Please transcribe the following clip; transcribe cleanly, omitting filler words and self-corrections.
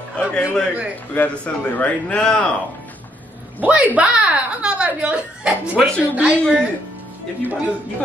Okay, look, we got to settle it right now. Boy, bye. I'm not about to be on. What you mean? If you about to, you